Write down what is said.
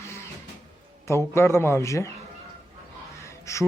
Tavuklar da mavici.